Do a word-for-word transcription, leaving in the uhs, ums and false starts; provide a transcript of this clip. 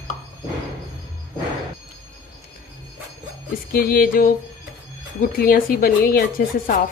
इसके ये जो गुठलियाँ सी बनी हुई हैं अच्छे से साफ।